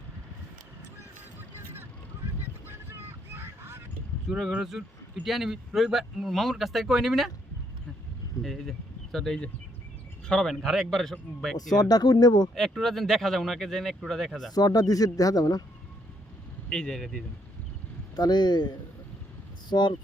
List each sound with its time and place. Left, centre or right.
2.4 s honk: right
4.3 s speech: centre
8.4 s speech: centre
11.8 s speech: left
12.8 s speech: centre
14.5 s speech: left
16.6 s speech: centre
18.2 s speech: left
19.7 s speech: left